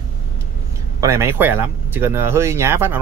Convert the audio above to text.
Con này máy khỏe lắm, chỉ cần hơi nhá phát là.